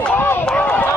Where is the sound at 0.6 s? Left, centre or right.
Left.